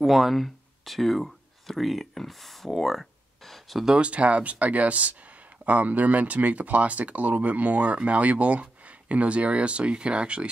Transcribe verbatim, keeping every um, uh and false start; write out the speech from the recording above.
One, two, three, and four. So those tabs, I guess, um, they're meant to make the plastic a little bit more malleable in those areas so you can actually